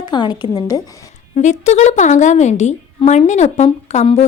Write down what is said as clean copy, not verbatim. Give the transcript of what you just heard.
കാണിക്കുന്നുണ്ട്. വിത്തുകൾ പാകാൻ വേണ്ടി മണ്ണിനൊപ്പം.